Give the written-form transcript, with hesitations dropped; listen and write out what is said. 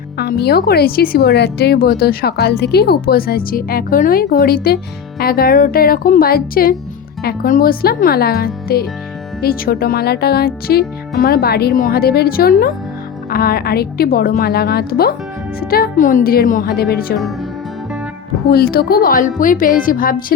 আমিও করেছি শিবরাত্রির ব্রত, সকাল থেকেই উপোস আছি। এখন ওই ঘড়িতে 11টা এরকম বাজছে। এখন বসলাম মালা গাঁথতে। এই ছোটো মালাটা গাঁথছি আমার বাড়ির মহাদেবের জন্য, আর আরেকটি বড় মালা গাঁথবো সেটা মন্দিরের মহাদেবের জন্য। ফুল তো খুব অল্পই পেয়েছি, ভাবছিলাম।